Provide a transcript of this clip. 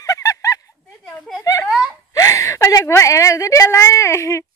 Bây giờ của em là cái điện lại.